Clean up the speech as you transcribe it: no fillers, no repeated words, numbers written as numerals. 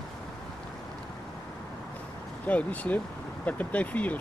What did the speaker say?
Zo, die is slim. Ik pak er meteen 4 of